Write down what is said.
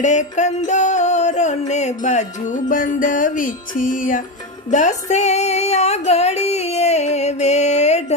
કંદોરો ને બાજુ બંધ વિછિયા, દસે આગળીએ વેઢ.